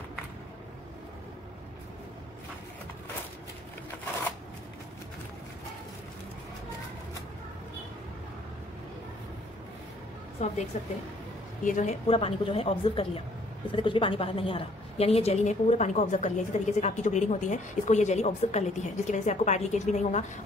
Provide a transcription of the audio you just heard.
तो आप देख सकते हैं ये जो है पूरा पानी को जो है ऑब्जर्व कर लिया, इसमें से कुछ भी पानी बाहर नहीं आ रहा, यानी ये जेली ने पूरे पानी को ऑब्जर्व कर लिया। इसी तरीके से आपकी जो ब्लीडिंग होती है इसको ये जेली ऑब्जर्व कर लेती है, जिसकी वजह से आपको पैड लीकेज भी नहीं होगा।